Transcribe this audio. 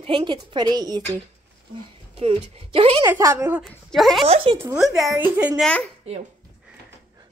Pink, it's pretty easy. Food. Johanna's having Johanna delicious blueberries in there. Ew.